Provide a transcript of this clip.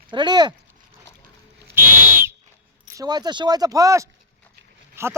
Ready. शिवायचं, शिवायचं fast. हाता.